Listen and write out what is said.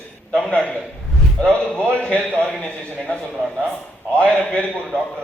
தமிழ்நாட்டில். அதாவது world health organisation என்ன சொல்றாங்கன்னா, 1000 பேருக்கு ஒரு டாக்டர்.